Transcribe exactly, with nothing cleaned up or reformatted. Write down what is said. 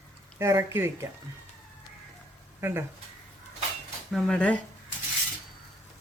ഇറക്കി വെക്കാം. കണ്ടോ, നമ്മുടെ.